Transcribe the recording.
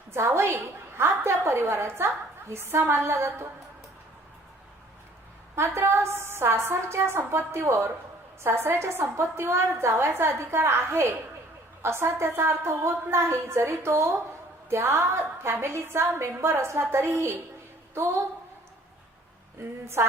जावई हा त्या परिवाराचा हिस्सा मानला जातो. मात्र सासरच्या संपत्तीवर, सासऱ्याच्या संपत्तीवर जावयाचा अधिकार आहे असा त्याचा अर्थ होत नाही. जरी तो त्या फॅमिलीचा मेंबर असला तरीही तो.